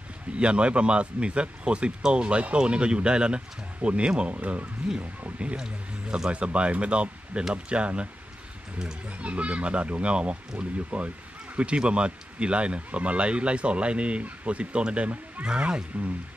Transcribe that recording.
อย่างน้อยประมาณมีสัก60ต้น100ต้นนี่ก็อยู่ได้แล้วนะโอ้นี้หมอนี่โอ้นี้ สบายสบายไม่ต้องเป็นรับจ้างนะ หลุดเลยมาดาดูเงาหมอโอ้หรืออยู่ก็พื้นที่ประมาณกี่ไร่นะประมาณไร่สองไร่นี่60ต้นได้ไหม ได้ อืม